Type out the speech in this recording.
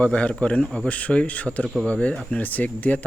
ব্যবহার করেন অবশ্যই সতর্কভাবে আপনারা চেক দিয়ে।